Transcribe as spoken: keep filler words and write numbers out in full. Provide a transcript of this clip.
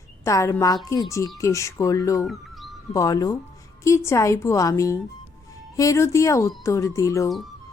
তার মাকে জিজ্ঞেস করল, বলো, কি চাইব আমি? হেরোদিয়া উত্তর দিল।